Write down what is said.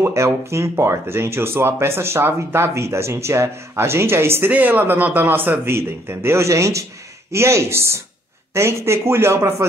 É o que importa, gente. Eu sou a peça-chave da vida. A gente é a estrela da nossa vida, entendeu, gente? E é isso. Tem que ter culhão pra fazer.